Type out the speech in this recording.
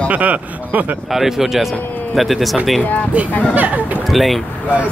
How do you feel, Jasmine? That they did something lame.